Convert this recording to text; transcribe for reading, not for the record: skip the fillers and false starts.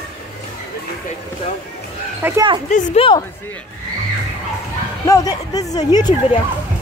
Heck yeah, this is Bill. Let me see it. No, this is a YouTube video.